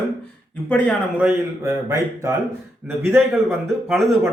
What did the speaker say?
இப்படியான முறையில் வைத்தால் இந்த விதைகள் வந்து பழுதுபட.